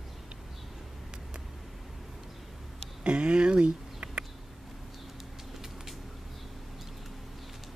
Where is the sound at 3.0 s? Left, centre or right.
Right.